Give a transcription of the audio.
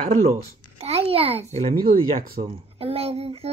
Carlos. Carlos. El amigo de Jackson.